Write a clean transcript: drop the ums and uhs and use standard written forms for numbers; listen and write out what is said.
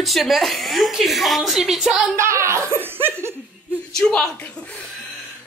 You King Kong. Chimichanga. Chewbacca.